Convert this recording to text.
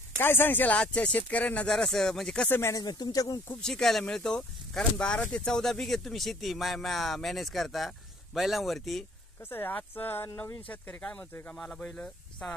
काय सांगशाल आजच्या शेतकऱ्यांना जरासं, म्हणजे कसं मॅनेजमेंट तुमच्याकडून खूप शिकायला मिळतो, कारण 12 ते 14 बिघे तुम्ही शेती मॅनेज करता बैलांवरती. कसं आहे, आजचा नवीन शेतकरी काय म्हणतोय का मला बैल.